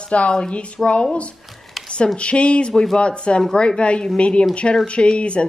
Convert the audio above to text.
Style yeast rolls. Some cheese. We bought some Great Value medium cheddar cheese and